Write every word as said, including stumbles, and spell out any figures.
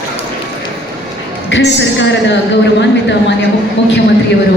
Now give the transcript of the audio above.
ಘನ ಸರ್ಕಾರದ ಗೌರವಾನ್ವಿತ ಮಾನ್ಯ ಮುಖ್ಯಮಂತ್ರಿಯವರು.